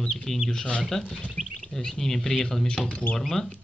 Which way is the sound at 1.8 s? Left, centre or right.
Centre.